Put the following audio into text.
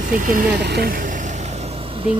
താമസിക്കുന്നിടത്ത്.